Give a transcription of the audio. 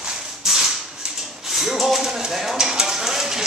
You holding it down? I'm trying to.